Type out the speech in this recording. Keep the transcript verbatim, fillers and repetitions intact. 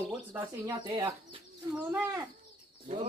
我知道谁家这样。么嘛？